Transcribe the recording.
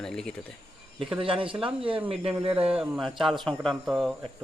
লিখিততে? লিখিত জানিয়েছিলাম যে মিড ডে মিলের চাল সংক্রান্ত একটু।